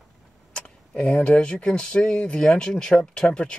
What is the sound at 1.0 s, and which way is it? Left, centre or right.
Speech, centre.